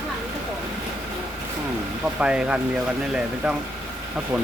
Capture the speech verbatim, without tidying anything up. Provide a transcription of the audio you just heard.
อืมก็ไปคันเดียวกันนี่แหละไม่ต้องถ้าฝน